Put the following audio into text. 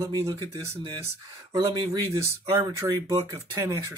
Let me look at this and this, or let me read this arbitrary book of 10 extra.